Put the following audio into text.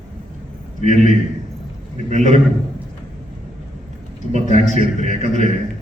Really ನಿಮ್ಮೆಲ್ಲರಿಗೂ ತುಂಬ thanks ಹೇಳ್ತೀನಿ, ಯಾಕಂದರೆ.